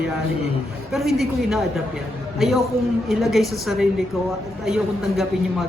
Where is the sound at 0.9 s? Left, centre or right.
Centre.